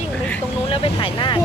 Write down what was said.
วิ่งไปตรงนู้นแล้วไปถ่ายหน้า